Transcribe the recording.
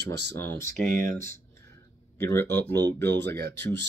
My scans, getting ready to upload those. I got two.